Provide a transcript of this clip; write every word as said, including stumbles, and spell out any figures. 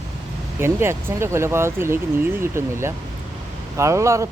എന്റെ അച്ഛന്റെ കൊലപാതകത്തിൽ എനിക്ക് നീതി കിട്ടുന്നില്ല. കള്ള.